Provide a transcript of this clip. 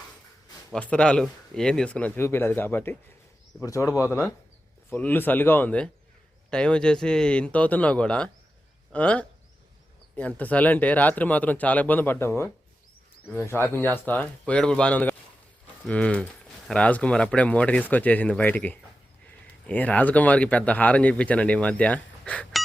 వస్త్రాలు ఏం తీసుకున్నా చూపించలేదు కాబట్టి ఇప్పుడు చూడబోతున్నా. ఫుల్ చలిగా ఉంది. టైం వచ్చేసి ఇంత అవుతున్నా కూడా ఎంత చలి అంటే రాత్రి మాత్రం చాలా ఇబ్బంది పడ్డాము. మేము షాపింగ్ చేస్తా పోయేటప్పుడు బాగానే ఉంది. రాజ్ కుమార్ అప్పుడే మూట తీసుకొచ్చేసింది బయటికి. ఏ రాజ్ కుమార్కి పెద్ద హారం చేయించానండి ఈ మధ్య.